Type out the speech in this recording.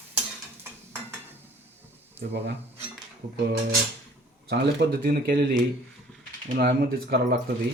हे बघा, खूप चांगल्या पद्धतीनं केलेली आहे. उन्हाळ्यामध्येच करावं लागतं ते.